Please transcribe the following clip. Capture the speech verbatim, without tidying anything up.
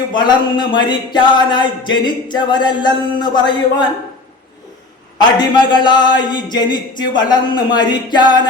വളർന്ന് മരിക്കാനായി ജനിച്ചവരല്ലെന്ന് പറയുവാൻ, അടിമകളായി ജനിച്ച് വളർന്ന് മരിക്കാൻ.